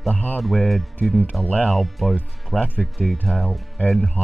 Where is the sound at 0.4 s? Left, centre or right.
Centre.